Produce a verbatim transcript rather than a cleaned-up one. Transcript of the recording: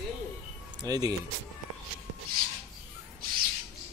এইদিকে।